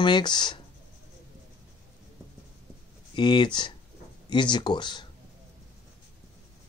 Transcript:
Economics is easy course.